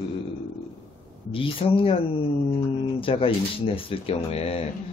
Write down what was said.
미성년자가 임신했을 경우에.